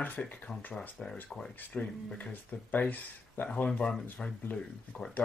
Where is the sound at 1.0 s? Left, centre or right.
Centre.